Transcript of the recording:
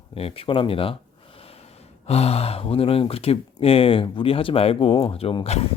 예, 피곤합니다. 아, 오늘은 그렇게, 예, 무리하지 말고 좀.